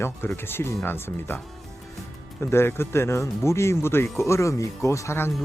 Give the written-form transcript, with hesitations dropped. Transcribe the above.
그렇게 시리는 않습니다. 근데 그때는 물이 묻어 있고 얼음이 있고 사랑.